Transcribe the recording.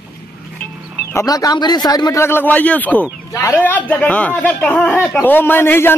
अपना काम करिए, साइड में ट्रक लगवाइए उसको। अरे यार जगह हाँ। अगर कहाँ है वो मैं नहीं जानता।